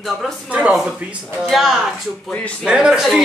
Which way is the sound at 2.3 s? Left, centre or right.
Centre.